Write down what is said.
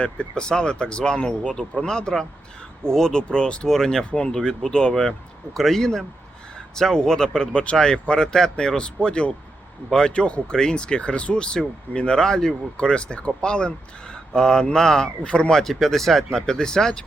Підписали так звану угоду про надра, угоду про створення фонду відбудови України. Ця угода передбачає паритетний розподіл багатьох українських ресурсів, мінералів, корисних копалин у форматі 50 на 50.